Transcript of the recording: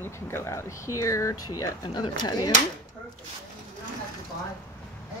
You can go out here to yet another patio. Perfect. You don't have to buy.